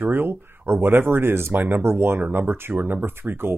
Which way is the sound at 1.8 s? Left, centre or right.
Right.